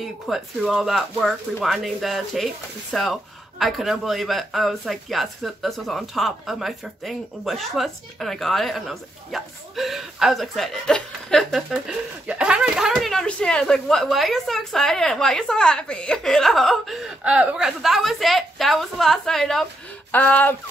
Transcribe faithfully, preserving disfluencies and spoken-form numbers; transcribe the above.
Put through all that work rewinding the tape, so I couldn't believe it. I was like, yes, because this was on top of my thrifting wish list, and I got it, and I was like, yes. I was excited. Yeah, Henry, Henry didn't understand. It's like, what? Why are you so excited? Why are you so happy? You know? Uh, okay, so that was it. That was the last item. Um,